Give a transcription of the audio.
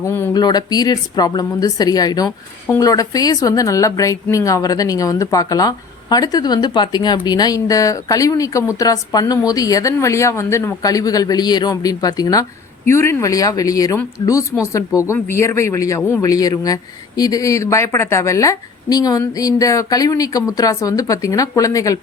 உங்களோட periods problem வந்து சரியாயிடும். உங்களோட ஃபேஸ் வந்து நல்லா பிரைட்னிங் ஆகிறத நீங்கள் வந்து பார்க்கலாம். அடுத்தது வந்து பார்த்தீங்க அப்படின்னா இந்த கழிவு நீக்க முத்ராஸ் பண்ணும்போது எதன் வழியாக வந்து நம்ம கழிவுகள் வெளியேறும் அப்படின்னு பார்த்தீங்கன்னா யூரின் வழியாக வெளியேறும், லூஸ் மோஷன் போகும், வியர்வை வழியாகவும் வெளியேறுங்க. இது பயப்பட தேவையில்ல. நீங்கள் வந்து இந்த கழிவு நீக்க முத்ராஸை வந்து பார்த்தீங்கன்னா குழந்தைகள்